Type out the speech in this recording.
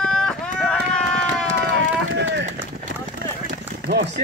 Ну, а все.